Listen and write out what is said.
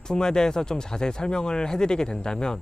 제품에 대해서 좀 자세히 설명을 해드리게 된다면,